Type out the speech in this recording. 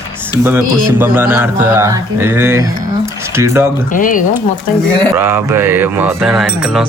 సింబం ఎప్పుడు సింబంలానే ఆడుతుందా? ఏ street dog. మొత్తం. బాబాయ్, మొత్తం వెనకాల.